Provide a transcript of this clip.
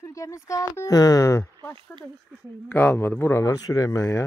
Süpürgemiz kaldı. Hı, Başka da hiçbir şeyimiz kalmadı. Buraları süreyim ben ya.